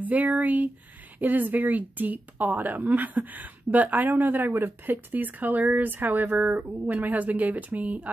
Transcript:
It is very deep autumn, but I don't know that I would have picked these colors. However, when my husband gave it to me,